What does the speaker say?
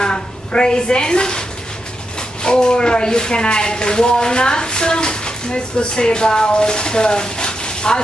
Raisin, or you can add the walnuts. Let's go say about half.